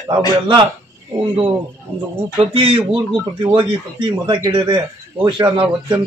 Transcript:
ನಾವು ಎಲ್ಲ ಒಂದು ಒಂದು ಪ್ರತಿ ಊರಿಗೂ ಪ್ರತಿ ಹೋಗಿ ಪ್ರತಿ ಮತ ಕೇಳಿದರೆ ಬಹುಶಃ ನಾವು ಅತ್ಯಂತ.